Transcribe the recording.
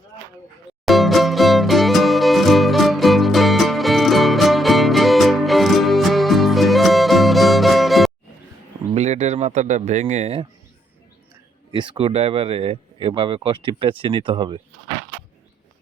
ব্লেডের মাথাটা ভেঙে স্ক্রুড্রাইভারে এভাবে কষ্টি পেঁচিয়ে নিতে হবে।